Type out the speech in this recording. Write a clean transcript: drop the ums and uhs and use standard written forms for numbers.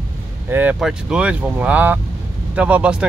É, parte 2, vamos lá. Tava bastante.